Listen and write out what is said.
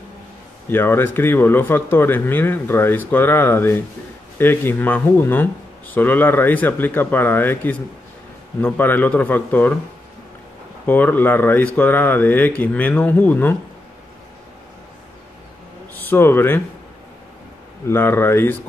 Y ahora escribo los factores, miren, raíz cuadrada de x más 1, solo la raíz se aplica para x, no para el otro factor, por la raíz cuadrada de x menos 1 sobre la raíz